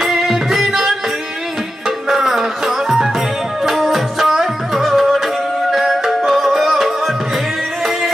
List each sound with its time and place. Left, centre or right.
0.0 s music: centre